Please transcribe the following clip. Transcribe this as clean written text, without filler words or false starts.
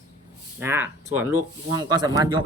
นะส่วนลูกพ่วงก็สามารถยก